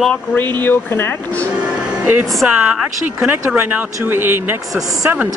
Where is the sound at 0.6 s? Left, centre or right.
Left.